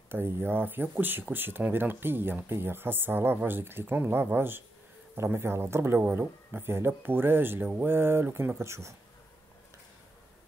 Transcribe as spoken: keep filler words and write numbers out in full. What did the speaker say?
حتى هي فيها كلشي كلشي، طوموبيله نقية نقية، خاصها lavage. قلت لكم lavage، راه ما فيها لا ضرب لا والو، ما فيها لا bourrage لا والو كما كتشوفوا.